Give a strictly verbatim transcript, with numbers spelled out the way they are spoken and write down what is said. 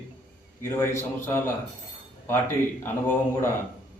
ఇరవై సంవత్సరాల పార్టీ అనుభవం కూడా.